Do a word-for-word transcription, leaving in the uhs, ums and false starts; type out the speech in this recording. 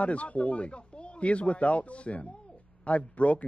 Is holy. He is without sin. I've broken.